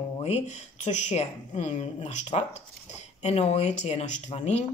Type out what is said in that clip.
Annoy, což je naštvat. Annoyed je naštvaný.